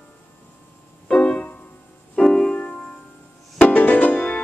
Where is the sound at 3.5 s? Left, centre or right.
Left.